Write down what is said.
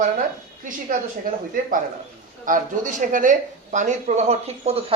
পারে না, কৃষিকাজও সেখানে হইতে পারে না। আর যদি সেখানে পানির প্রবাহ ঠিক মতো।